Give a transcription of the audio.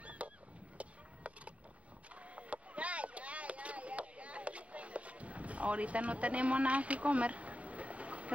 Ahorita no tenemos nada que comer.